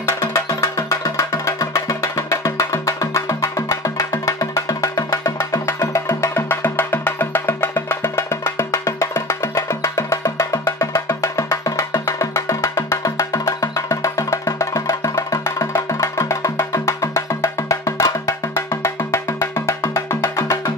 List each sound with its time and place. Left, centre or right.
0.3 s music: left